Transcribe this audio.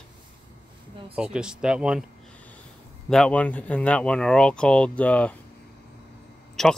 Focus. That one, that one, and that one are all called chocolate.